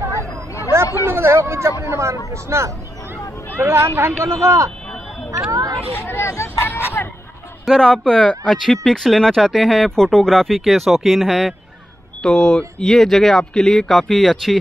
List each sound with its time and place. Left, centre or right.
1.0 s speech: right
5.5 s a sound: right
5.9 s speech: left
7.6 s speech: centre